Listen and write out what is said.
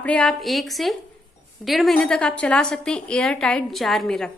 आप 1 से 1.5 महीने तक आप चला सकते हैं air tight jar में रख।